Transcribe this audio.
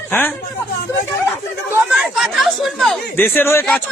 হ্যাঁ, তোমার কথাও শুনবো। দেশের হয়ে কাজ।